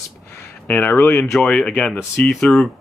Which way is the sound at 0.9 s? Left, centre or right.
Left.